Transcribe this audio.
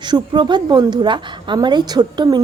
সুপ্রভাত বন্ধুরা, আমার এই ছোট্ট মিনি।